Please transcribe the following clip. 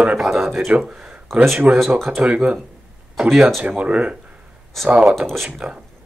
받아내죠. 그런 식으로 해서 카톨릭은 불의한 재물을 쌓아왔던 것입니다.